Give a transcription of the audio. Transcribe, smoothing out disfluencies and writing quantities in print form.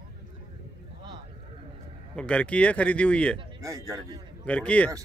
तो घर की है, खरीदी हुई है? नहीं, घर की। घर की है।